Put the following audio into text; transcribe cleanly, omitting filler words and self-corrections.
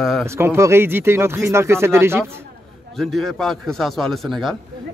Est-ce qu'on peut rééditer une autre finale que celle de l'Égypte? Je ne dirais pas que ça soit le Sénégal.